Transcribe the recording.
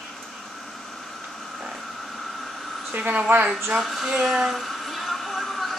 Okay. So you're going to want to jump here.